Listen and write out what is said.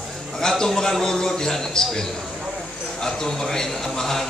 Ang atong mga lolo diha nag-eskwela. Atong mga inaamahan.